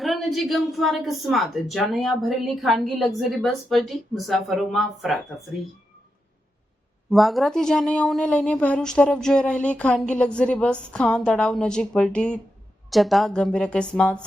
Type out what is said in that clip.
વાગરા નજીક ગમખ્વાર અકસ્માત. જાનૈયા ભરેલી ખાનગી લક્ઝરી બસ પલટી, મુસાફરોમાં અફરાતફરી. વાગરાથી જાનૈયાઓને લઈને ભરૂચ તરફ જઈ રહેલી ખાનગી લક્ઝરી બસ ખાન તળાવ નજીક પલટી જતા ગંભીર અકસ્માત.